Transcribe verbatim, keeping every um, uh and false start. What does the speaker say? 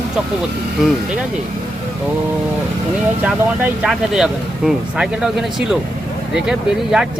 চক্রবর্তী। হুম। ঠিক আছে, তো উনি ওই চা দোকানটায় চা খেতে যাবেন। হুম। সাইকেলটা ওইখানে ছিল, রেখে বেরিয়ে যাচ্ছে।